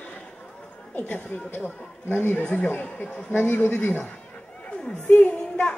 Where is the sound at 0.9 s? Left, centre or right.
Left.